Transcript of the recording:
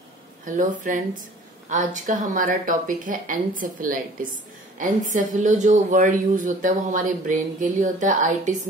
Hello friends, आज का हमारा टॉपिक है एनसेफेलाइटिस। एनसेफेलो जो वर्ड यूज होता है वो हमारे ब्रेन के लिए होता है, आइटिस।